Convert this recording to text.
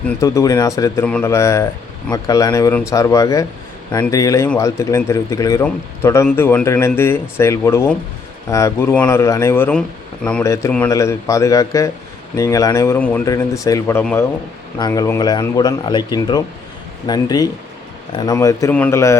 தூத்துக்குடி நாசரேத் திருமண்டல மக்கள் அனைவரும் சார்பாக நன்றிகளையும் வாழ்த்துக்களையும் தெரிவித்துக் கொள்கிறோம். தொடர்ந்து ஒன்றிணைந்து செயல்படுவோம். குருவானவர்கள் அனைவரும் நம்முடைய திருமண்டலத்தை பாதுகாக்க நீங்கள் அனைவரும் ஒன்றிணைந்து செயல்படவும் நாங்கள் உங்களை அன்புடன் அழைக்கின்றோம். நன்றி. நமது திருமண்டல.